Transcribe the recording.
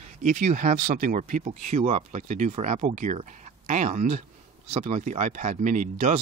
If you have something where people queue up like they do for Apple Gear, and something like the iPad mini does